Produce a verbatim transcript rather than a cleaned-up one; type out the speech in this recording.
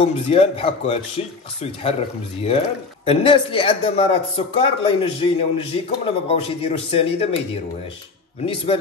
مزيان بحكو هادشي خصو يتحرك مزيان. الناس اللي عندها مرض السكر الله ينجينا ونجيكم، ولا ما بغاوش يديروا السنيده ما يديروهاش. بالنسبة.